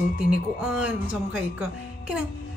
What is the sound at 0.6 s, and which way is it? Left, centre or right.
A child's voice, centre.